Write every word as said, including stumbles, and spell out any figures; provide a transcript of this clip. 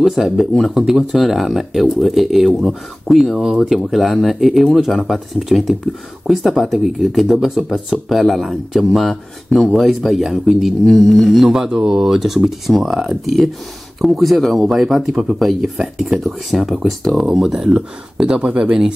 Sarebbe una continuazione della E uno. Qui notiamo che la E uno c'ha una parte semplicemente in più. Questa parte qui che, che dovrebbe essere pezzo per la lancia, ma non vorrei sbagliarmi, quindi non vado già subitissimo a dire. Comunque sia, troviamo varie parti proprio per gli effetti, credo che sia per questo modello. Vedrò poi per bene.